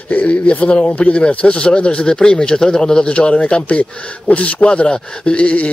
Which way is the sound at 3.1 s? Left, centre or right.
Left.